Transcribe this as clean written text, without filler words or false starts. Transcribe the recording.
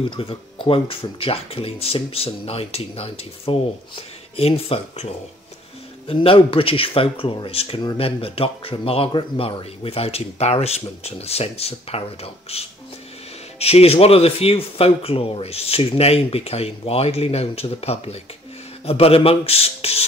With a quote from Jacqueline Simpson, 1994, in Folklore. And no British folklorist can remember Dr. Margaret Murray without embarrassment and a sense of paradox. She is one of the few folklorists whose name became widely known to the public, but amongst